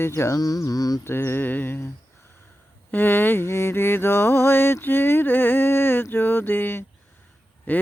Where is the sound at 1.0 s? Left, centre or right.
Left.